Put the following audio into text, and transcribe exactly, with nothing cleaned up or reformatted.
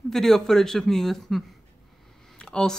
Video footage of me with also.